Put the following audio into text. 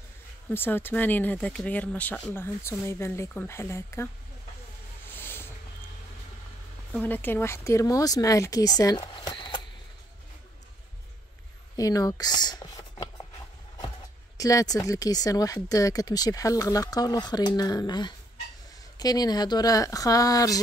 85. هذا كبير ما شاء الله، هانتوما يبان لكم بحال هكا. وهنا كاين واحد ترموس مع الكيسان inox، ثلاثة د الكيسان، واحد كتمشي بحال الغلاقه والاخرين معاه. كاينين هادو راه خارج.